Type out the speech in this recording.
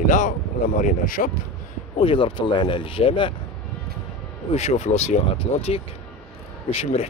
ولا مارينا شوب، ويجي ضربت الله هنا للجامع ويشوف l'océan Atlantique ويشم ريحه.